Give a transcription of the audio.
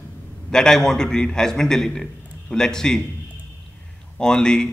that I want to delete has been deleted. So let's see, only